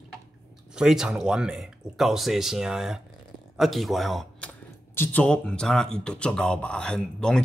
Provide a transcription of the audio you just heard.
非常的完美，有够细声的。啊，奇怪吼，这组毋知影伊就足𠢕肉，很容易。